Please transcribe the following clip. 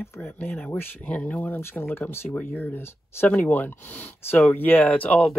Man, I wish, here, you know what? I'm just going to look up and see what year it is. 71. So yeah, it's all